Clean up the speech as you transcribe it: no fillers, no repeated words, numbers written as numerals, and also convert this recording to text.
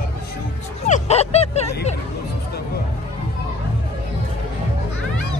Shoot. Yeah, he finna blow some stuff up.